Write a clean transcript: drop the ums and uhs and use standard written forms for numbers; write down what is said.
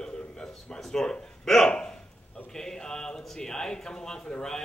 Other, and that's my story. Bill! Okay, let's see. I come along for the ride.